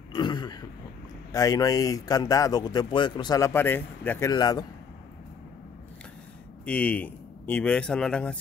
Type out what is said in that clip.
Ahí no hay candado, que usted puede cruzar la pared de aquel lado y ve esa naranja.